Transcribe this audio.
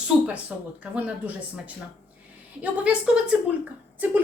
Супер солодка, вона дуже смачна. І обов'язково цибулька. Цибулька.